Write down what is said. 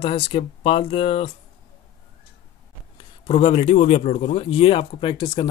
है इसके बाद प्रोबेबिलिटी वो भी अपलोड करूँगा। ये आपको प्रैक्टिस करना।